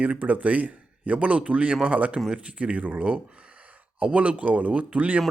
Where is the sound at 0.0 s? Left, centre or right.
Right.